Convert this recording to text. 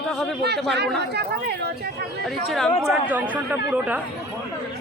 হবে বলতে পারবো না। আর হচ্ছে রামপুরহাট জংশনটা পুরোটা।